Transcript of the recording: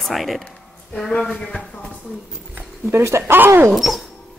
Excited. And I'm over here about to fall asleep. You better stay. Oh!